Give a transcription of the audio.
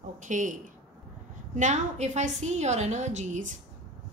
Okay. Now, if I see your energies,